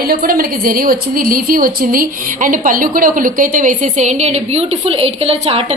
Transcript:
లో కూడా మనకి జరీ వచ్చింది, లీఫీ వచ్చింది. అండ్ పళ్ళు కూడా ఒక లుక్ అయితే వేసేసేయండి. And beautiful 8 colour chart.